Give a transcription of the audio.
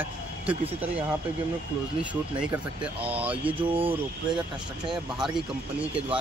तो किसी तरह यहाँ पे भी हम लोग क्लोजली शूट नहीं कर सकते। और ये जो रोपवे का कंस्ट्रक्शन है बाहर की कंपनी के द्वारा।